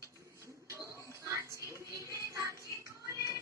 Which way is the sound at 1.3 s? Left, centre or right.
Right.